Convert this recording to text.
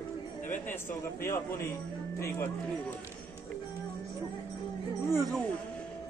19. aprila puni 3 godine. 3 godine. Blizu.